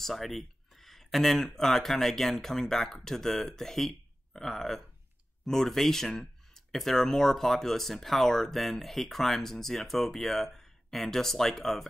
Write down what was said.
Society. And then kind of again coming back to the hate motivation, if there are more populists in power, then hate crimes and xenophobia and dislike of